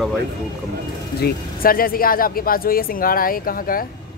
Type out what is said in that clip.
भाई fruit company. जी sir, जैसे कि आज आपके पास जो ये सिंघाड़ा है ये कहाँ का है?